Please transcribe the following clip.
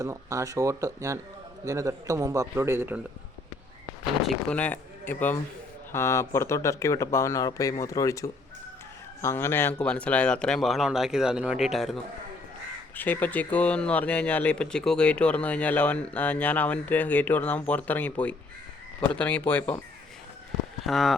ആ ഷോർട്ട് ഞാൻ ഇതിന് തൊട്ട് മുമ്പ് അപ്ലോഡ് ചെയ്തിട്ടുണ്ട്. പിന്നെ ചിക്കുനെ ഇപ്പം പുറത്തോട്ട് ഇറക്കി വിട്ടപ്പോൾ അവൻ അവിടെ പോയി മൂത്രം ഒഴിച്ചു. അങ്ങനെ ഞങ്ങൾക്ക് മനസ്സിലായത് അത്രയും ബഹളം ഉണ്ടാക്കിയത് അതിന് വേണ്ടിയിട്ടായിരുന്നു. പക്ഷേ ഇപ്പോൾ ചിക്കു എന്ന് പറഞ്ഞു കഴിഞ്ഞാൽ, ഇപ്പോൾ ചിക്കു ഗേറ്റ് തുറന്നു കഴിഞ്ഞാൽ ഞാൻ അവന്റെ ഗേറ്റ് തുറന്ന് അവൻ പുറത്തിറങ്ങിപ്പോയി. പുറത്തിറങ്ങിപ്പോയപ്പം.